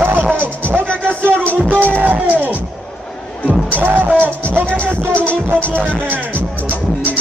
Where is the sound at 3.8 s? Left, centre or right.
Right.